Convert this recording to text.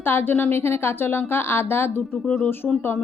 তার জন্য আমি এখানে কাঁচা লঙ্কা, আদা, দু টুকরো রসুন, টমেটো।